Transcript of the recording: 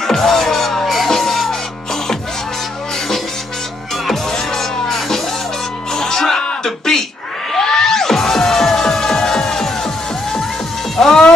Drop the beat.